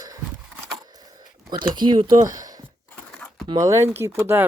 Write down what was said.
Отакий ото маленький подарунок.